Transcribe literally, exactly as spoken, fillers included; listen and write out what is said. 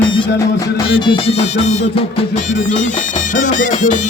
Derneği Başkanı Eren Keskin Başkanımıza çok teşekkür ediyoruz. Hemen bırakıyorum.